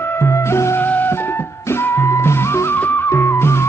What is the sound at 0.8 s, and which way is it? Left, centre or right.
Music, left.